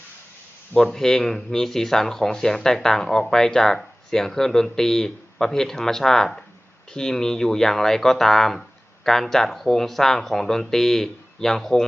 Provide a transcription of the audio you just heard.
บทเพลงมีสีสันของเสียงแตกต่างออกไปจากเสียงเครื่องดนตรีประเภทธรรมชาติที่มีอยู่อย่างไรก็ตาม การจัดโครงสร้างของดนตรียังคง